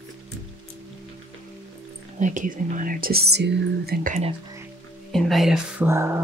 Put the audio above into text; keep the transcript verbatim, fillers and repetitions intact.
I like using water to soothe and kind of invite a flow.